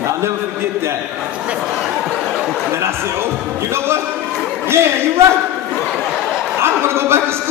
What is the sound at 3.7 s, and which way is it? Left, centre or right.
Speech, right.